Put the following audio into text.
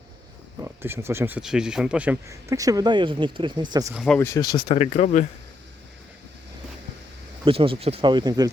O, 1868. Tak się wydaje, że w niektórych miejscach zachowały się jeszcze stare groby. Być może przetrwały ten wielki